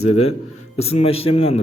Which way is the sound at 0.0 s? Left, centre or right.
Left.